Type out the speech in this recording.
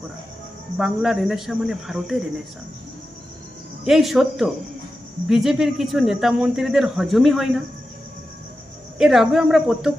করা। বাংলা রেনেসাঁ মানে ভারতের রেনেসাঁ। এই সত্য বিজেপির কিছু নেতা মন্ত্রীদের হজমই হয় না। এর আগে আমরা প্রত্যক্ষ।